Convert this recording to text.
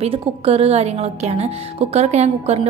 ഇത് കുക്കർ കാര്യങ്ങളൊക്കെയാണ്. കുക്കറൊക്കെ ഞാൻ കുക്കറിന്റെ